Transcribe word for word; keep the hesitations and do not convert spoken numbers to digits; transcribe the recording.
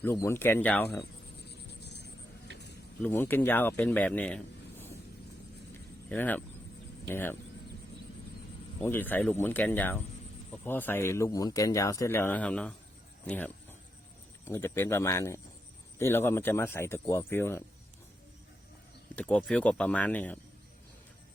ลูกหมุนแกนยาวครับ ลูกหมุนแกนยาวก็เป็นแบบนี้ครับ เห็นไหมครับ นี่ครับ ผมจะใส่ลูกหมุนแกนยาวพอใส่ลูกหมุนแกนยาวเสร็จแล้วนะครับเนาะ นี่ครับ มันก็จะเป็นประมาณนี้ นี่เราก็มันจะมาใส่ตะกั่วฟิวส์ครับ ตะกั่วฟิวส์ก็ประมาณนี้ครับ